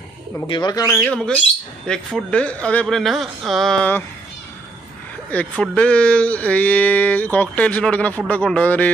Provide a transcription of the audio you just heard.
നമുക്ക് ഇവർക്കാണെങ്കിൽ നമുക്ക് egg food, അതേപോലെ തന്നെ എഗ് ഫുഡ്, ഈ കോക്ടെയിൽസിന് കൊടുക്കുന്ന ഫുഡൊക്കെ ഉണ്ട്. അതായത്.